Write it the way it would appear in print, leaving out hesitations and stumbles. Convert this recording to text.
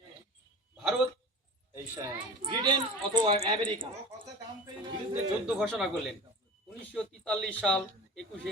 ভারত, এই ব্রিটেন অথবা আমেরিকা বিরুদ্ধে যুদ্ধ ঘোষণা করলেন 1943 সাল 21শে।